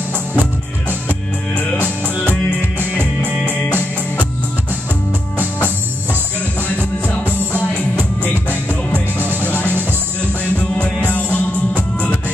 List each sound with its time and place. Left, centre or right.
6.8 s music: left
9.2 s music: right
11.3 s music: left